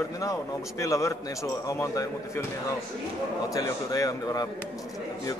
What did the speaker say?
Vörnina og náum að spila vörn eins og á mánudaginn móti Fjölni, þá tel ég okkur eiga bara mjög.